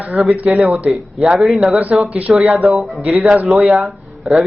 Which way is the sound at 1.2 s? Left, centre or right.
Centre.